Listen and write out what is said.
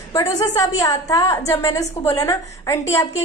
But उसे सब याद था। जब मैंने उसको बोला ना आंटी आपकी।